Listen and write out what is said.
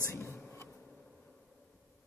Ziehen.